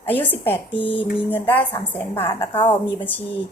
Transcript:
อายุ 18 ปี มีเงินได้ 300,000 บาท แล้วก็มีบัญชี